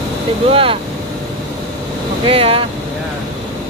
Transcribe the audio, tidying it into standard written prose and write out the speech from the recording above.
Sip 2. Oke ya. Ya.